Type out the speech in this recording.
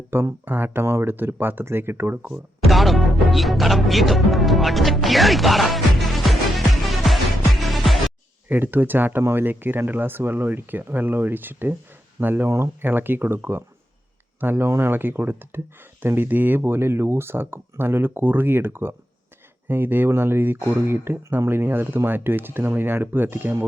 അല്പം ആട്ടമാവ് എടുത്തൊരു പാത്രത്തിലേക്ക് ഇട്ട് കൊടുക്കുക. കാണും ഈ കടം വീട്ടും. അടിച്ച് കേറി വാടാ. എടുത്തു വെച്ച ആട്ടമാവിലേക്ക് 2 ഗ്ലാസ് വെള്ളം ഒഴിക്കുക. വെള്ളം ഒഴിച്ചിട്ട് നല്ലോണം ഇളക്കി കൊടുക്കുക. നല്ലോണം ഇളക്കി കൊടുത്തിട്ട് ഇതേപോലെ ഇതേപോലെ ലൂസാക്കും, നല്ലപോലെ കുറുകിയെടുക്കുക. ഇതേപോലെ നല്ല രീതിയിൽ കുറുകിയിട്ട് നമ്മളിനി അതെടുത്ത് മാറ്റി വെച്ചിട്ട് നമ്മളിനി അടുപ്പ് കത്തിക്കാൻ പോകും.